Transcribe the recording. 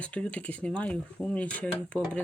Стою таки знімаю, умнічаю, пообрізаю.